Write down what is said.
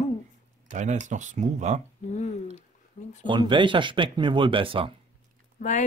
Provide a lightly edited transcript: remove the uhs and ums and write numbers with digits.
Deiner ist noch smoother. Und welcher schmeckt mir wohl besser? Meiner.